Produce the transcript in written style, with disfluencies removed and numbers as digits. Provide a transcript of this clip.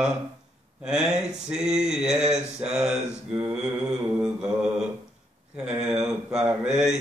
עצי אס הסגולו, חיל פרי.